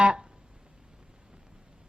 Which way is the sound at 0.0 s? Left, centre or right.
Right.